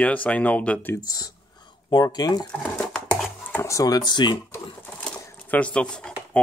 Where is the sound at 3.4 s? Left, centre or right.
Left.